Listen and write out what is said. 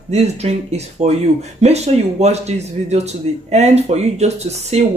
This drink is for you. Make sure you watch this video to the end for you just to see.